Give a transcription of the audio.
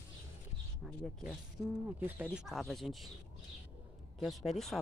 Aí aqui assim, aqui os pés de fava, gente. Aqui é os pés de fava.